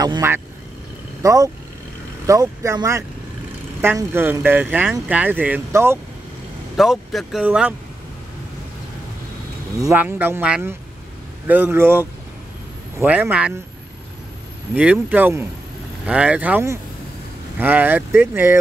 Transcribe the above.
Động mạch tốt, tốt cho mắt, tăng cường đề kháng, cải thiện tốt, tốt cho cơ bắp, vận động mạnh, đường ruột khỏe mạnh, nhiễm trùng hệ thống hệ tiết niệu.